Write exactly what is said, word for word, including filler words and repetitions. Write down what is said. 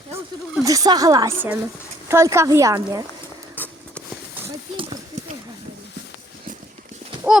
Да, согласен. Только в яме. Ботинки ты тоже. О,